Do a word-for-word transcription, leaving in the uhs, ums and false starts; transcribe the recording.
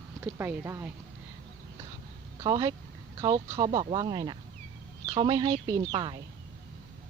ขึ้นไปได้ เขาให้เขาเขาบอกว่าไงน่ะ เขาไม่ให้ปีนป่าย